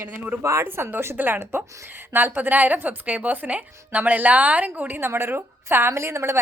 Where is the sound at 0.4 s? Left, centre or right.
Right.